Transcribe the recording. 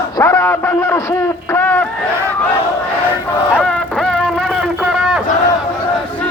সারা বাংলার শিক্ষক এক হয়ে লড়াই করো।